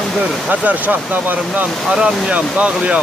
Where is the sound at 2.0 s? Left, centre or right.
Right.